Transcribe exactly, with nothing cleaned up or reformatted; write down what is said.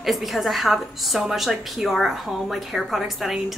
is because I have so much like P R at home, like hair products that I need to